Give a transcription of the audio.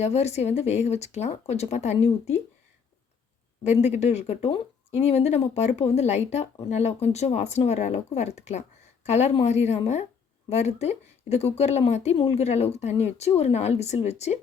ஜவ்வரிசியை வந்து வேக வச்சுக்கலாம். கொஞ்சமாக தண்ணி ஊற்றி வெந்துக்கிட்டு இருக்கட்டும். இனி வந்து நம்ம பருப்பை வந்து லைட்டாக நல்லா கொஞ்சம் வாசனை வர அளவுக்கு வறுத்துக்கலாம். கலர் மாறிடாமல் வறுத்து இதை குக்கரில் மாற்றி மூழ்கிற அளவுக்கு தண்ணி வச்சு ஒரு 4 விசில் வச்சு.